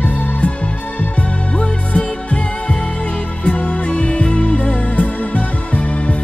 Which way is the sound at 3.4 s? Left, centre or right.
Left.